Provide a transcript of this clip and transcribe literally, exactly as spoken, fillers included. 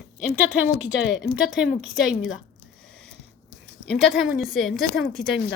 M자 탈모 기자의 M자 탈모 기자입니다. M자 탈모 뉴스의 M자 탈모 기자입니다.